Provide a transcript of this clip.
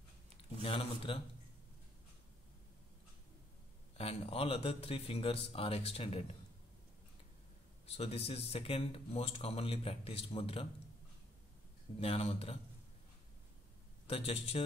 Jnana Mudra, and all other three fingers are extended. So this is second most commonly practiced mudra, Jnana Mudra. The gesture